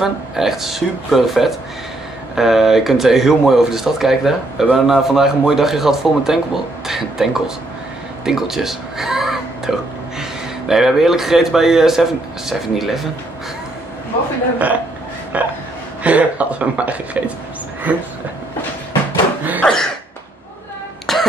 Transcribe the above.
Echt super vet. Je kunt heel mooi over de stad kijken daar. We hebben vandaag een mooi dagje gehad vol met tinkeltjes. Nee, we hebben heerlijk gegeten bij 7-Eleven. Hadden we maar gegeten.